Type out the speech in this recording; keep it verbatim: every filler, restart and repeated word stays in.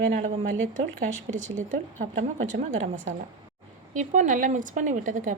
தேவையான அளவு மல்லித்தூள், காஷ்மீரி சில்லித்தூள், அப்புறமா கொஞ்சமாக கரம் மசாலா. இப்போது நல்லா மிக்ஸ் பண்ணி விட்டதுக்கு.